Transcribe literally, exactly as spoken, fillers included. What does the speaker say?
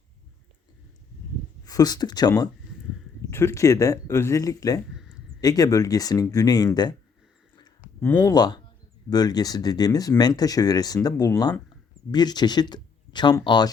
Fıstık çamı Türkiye'de özellikle Ege bölgesinin güneyinde Muğla bölgesi dediğimiz Menteşe yöresinde bulunan bir çeşit çam ağaç.